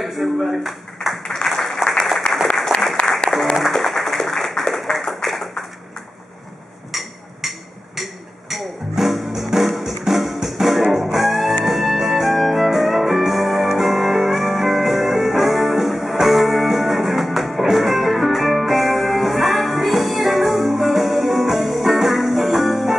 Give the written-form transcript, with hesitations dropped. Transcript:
Everybody.